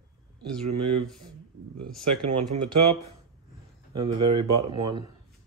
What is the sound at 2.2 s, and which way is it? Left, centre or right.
Speech, right.